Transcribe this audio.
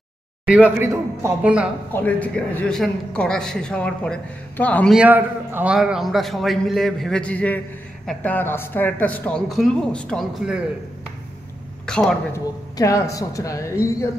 চাকরি বাকরি তো পাবো না কলেজ গ্র্যাজুয়েশন করা শেষ হওয়ার পরে। তো আমি আর আমরা সবাই মিলে ভেবেছি যে একটা রাস্তায় একটা স্টল খুলবো, স্টল খুলে খাবার বেচবো। ক্যা সোচ রা এই।